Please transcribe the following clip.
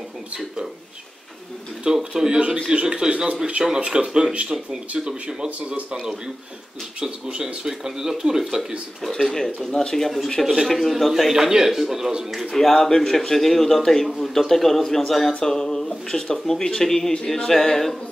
Funkcję pełnić. Jeżeli ktoś z nas by chciał na przykład pełnić tą funkcję, to by się mocno zastanowił przed zgłoszeniem swojej kandydatury w takiej sytuacji. Znaczy nie, to znaczy ja bym się przychylił do tej... Ja nie, ty od razu mówię. Ja bym się przychylił do tego rozwiązania, co Krzysztof mówi, czyli że...